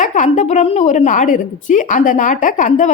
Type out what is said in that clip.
கந்தபுரம்னு ஒரு நாடு இருந்துச்சு. அந்த நாட்டை கந்த